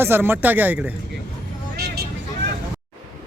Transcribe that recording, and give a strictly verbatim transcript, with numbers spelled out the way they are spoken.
Sir, मट्टा घ्या इकडे.